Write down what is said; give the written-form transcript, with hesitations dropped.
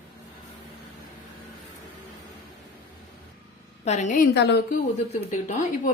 பாருங்க, இந்த அளவுக்கு உதிர்த்து விட்டுக்கிட்டோம். இப்போ